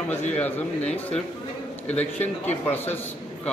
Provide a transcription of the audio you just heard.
वज़ीर आज़म ने सिर्फ इलेक्शन के प्रोसेस का।